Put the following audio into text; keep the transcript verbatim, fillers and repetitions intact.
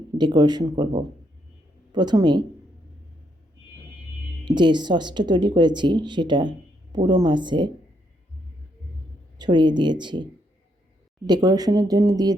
Decoration করব। প্রথমে যে সসটা তৈরি করেছি সেটা পুরো মাছে ছড়িয়ে দিয়েছি। ডেকোরেশনের জন্য দিয়ে।